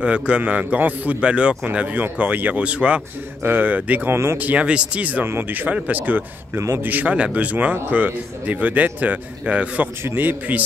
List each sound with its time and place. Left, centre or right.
0.0 s a man's voice: centre
3.4 s a man's voice: right
4.1 s speech: right
4.4 s a man's voice: right
5.2 s a man's voice: right
10.0 s a man's voice: right